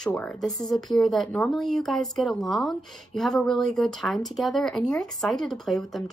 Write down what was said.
This is a peer that normally you guys get along, you have a really good time together, and you're excited to play with them.